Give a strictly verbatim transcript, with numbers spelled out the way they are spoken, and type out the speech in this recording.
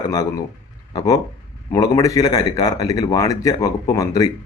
എന്നാകുന്നു. അപ്പോൾ മുളകുമടി ശീലകാര്യക്കാർ അല്ലെങ്കിൽ വാണിജ്യ വകുപ്പ് മന്ത്രി.